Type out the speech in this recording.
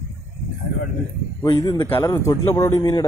ஓ, இது இந்த கலர் தொட்டில் போடக்கூடிய மீன்.